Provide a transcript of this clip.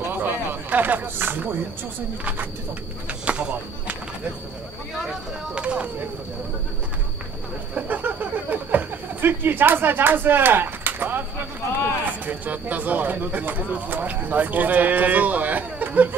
すごい延長戦に行ってたカバーに。ツッキーチャンスだチャンス。つけちゃったぞ。最高でーす。